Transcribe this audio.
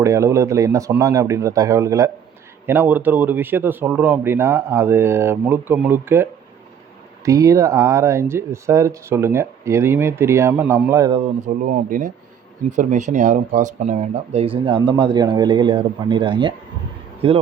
அலுவலகத்தில் என்ன சொன்னாங்க அப்படின்ற தகவல்களை. ஏன்னா ஒருத்தர் ஒரு விஷயத்த சொல்கிறோம் அப்படின்னா அது முழுக்க முழுக்க தீர ஆராய்ஞ்சு விசாரித்து சொல்லுங்கள். எதையுமே தெரியாமல் நம்மளாக ஏதாவது ஒன்று சொல்லுவோம் அப்படின்னு இன்ஃபர்மேஷன் யாரும் பாஸ் பண்ண வேண்டாம். தயவு செஞ்சு அந்த மாதிரியான வேலைகள் யாரும் பண்ணிடாதீங்க. இதில்.